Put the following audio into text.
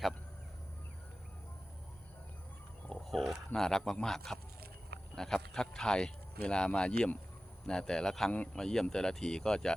ครับ โอ้โห น่ารักมากๆครับ นะครับ ทักทายเวลามาเยี่ยมนะแต่ละครั้งมาเยี่ยมแต่ละทีก็จะ